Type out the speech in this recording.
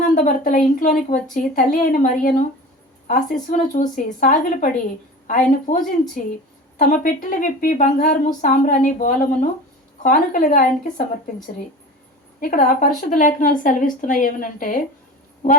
ఆనందభరితులై ఇంట్లోనికి వచ్చి తల్లి అయిన మరియను ఆ శిశువును చూసి సాగిలపడి ఆయన్ను పూజించి తమ పెట్టెలు విప్పి బంగారము, సాంబ్రాణి, బోళమును కానుకలుగా ఆయనకి సమర్పించిరి. ఇక్కడ పరిశుద్ధ లేఖనాలు సెలవిస్తున్నాయి ఏమనంటే,